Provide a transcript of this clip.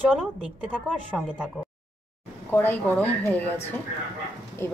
চলো দেখতে থাকো আর সঙ্গে থাকো। কড়াই গরম হয়ে গেছে।